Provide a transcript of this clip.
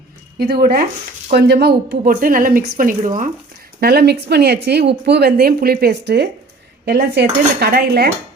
இது கூட கொஞ்சமாக உப்பு போட்டு நல்லா மிக்ஸ் பண்ணிக்கிடுவோம். நல்லா மிக்ஸ் பண்ணியாச்சு. உப்பு, வெந்தயம், புளி பேஸ்ட்டு எல்லாம் சேர்த்து இந்த கடாயில்.